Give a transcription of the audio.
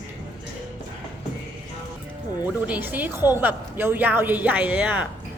โหดูดิซี่โครงแบบยาวๆ ใหญ่ ๆ เลยอะ